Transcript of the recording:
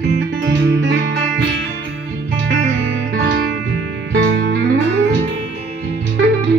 (no speech)